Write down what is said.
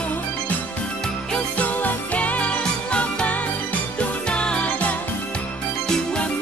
Eu sou aquela abandonada que o amor.